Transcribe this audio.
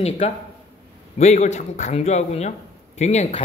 왜 이걸 자꾸 강조하군요? 굉장히.